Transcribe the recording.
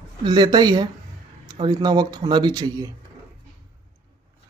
लेता ही है और इतना वक्त होना भी चाहिए।